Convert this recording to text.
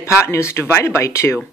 Hypotenuse divided by 2.